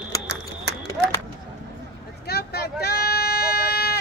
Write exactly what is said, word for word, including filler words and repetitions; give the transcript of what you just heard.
Let's go, Panthers!